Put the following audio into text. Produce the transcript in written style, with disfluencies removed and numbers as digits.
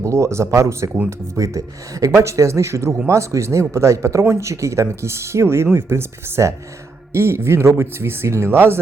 Було за пару секунд вбити. Як бачите, я знищую другу маску, і з неї випадають патрончики, там якісь хіли, ну і в принципі все. І він робить свій сильний лазер.